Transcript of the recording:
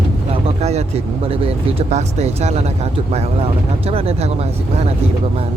เราก็ใกล้จะถึงบริเวณฟิวเจอร์พาร์คสเตชันแล้วนะครับ จุดหมายของเรานะครับ ใช้เวลาเดินทางประมาณ 15 นาทีโดยประมาณ